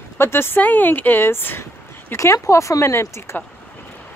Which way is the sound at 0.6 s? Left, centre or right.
Left.